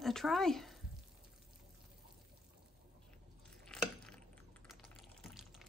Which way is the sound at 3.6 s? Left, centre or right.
Centre.